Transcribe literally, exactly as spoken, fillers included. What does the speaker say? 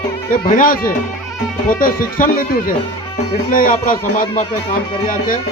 એ ભણ્યા છે, પોતે શિક્ષણ લીધું છે, એટલે એ આપણા સમાજ માટે કામ કર્યા છે.